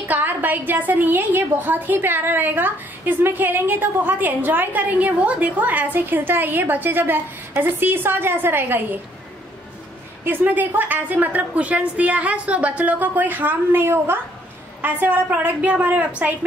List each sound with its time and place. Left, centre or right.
0.1 s a woman's voice: right
10.2 s a woman's voice: right